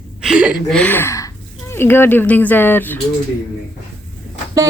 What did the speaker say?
Good evening, sir. Good evening.